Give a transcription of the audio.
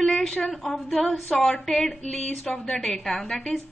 Of the sorted list of the data, that is.